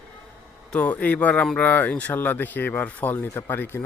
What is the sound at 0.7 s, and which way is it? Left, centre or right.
Speech, centre.